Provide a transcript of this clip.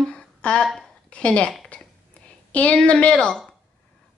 Up, connect. In the middle,